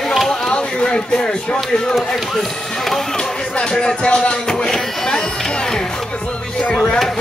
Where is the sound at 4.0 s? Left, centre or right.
Left.